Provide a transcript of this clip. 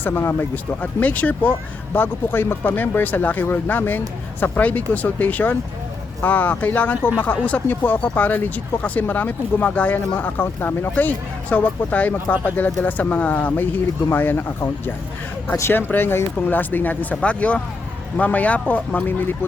Sa mga may gusto. At make sure po, bago po kayo magpa-member sa Lucky World namin, sa private consultation, kailangan po makausap niyo po ako para legit po kasi marami pong gumagaya ng mga account namin. Okay? So wag po tayo magpapadala-dala sa mga may hilig gumaya ng account dyan. At syempre, ngayon pong last day natin sa Baguio, mamaya po, mamimili po.